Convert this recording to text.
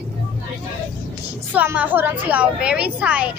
So I'm gonna hold on to y'all very tight.